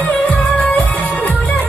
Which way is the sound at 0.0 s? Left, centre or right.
Left.